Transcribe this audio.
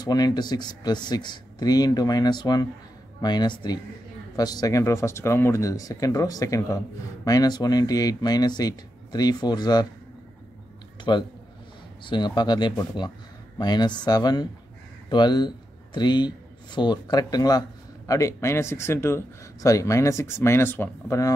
1 into 6 plus 6, 3 into minus 1 minus 3. First second row first column முடிஞ்சது. Second row second column, minus 1 into 8 minus 8, 3 4 are 12. So இங்கே பக்கத்துலேயே போட்டுக்கலாம். Minus 7 12 3 4, கரெக்டுங்களா? அப்படியே minus 6 into, sorry, minus 6 minus 1, அப்புறம் என்ன?